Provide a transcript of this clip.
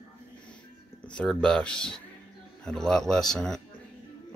The third box had a lot less in it.